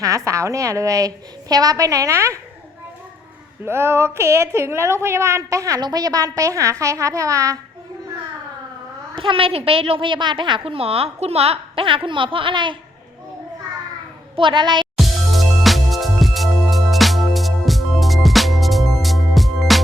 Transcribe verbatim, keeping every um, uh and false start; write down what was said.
หาสาวเนี่ยเลย แพรวาไปไหนนะ โอเคถึงแล้วโรงพยาบาลไปหาโรงพยาบาลไปหาใครคะแพรวา ทำไมถึงไปโรงพยาบาลไปหาคุณหมอ คุณหมอไปหาคุณหมอเพราะอะไร ปวดอะไร